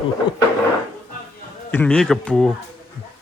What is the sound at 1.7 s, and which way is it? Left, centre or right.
Speech, centre.